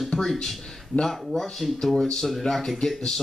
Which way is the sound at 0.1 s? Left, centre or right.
Centre.